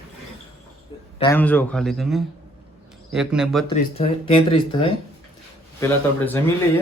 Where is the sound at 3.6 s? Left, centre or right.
Left.